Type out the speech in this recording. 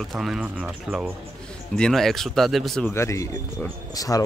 Thangnai ma Nartola o. Dino 100 ta de bwswk gari saro.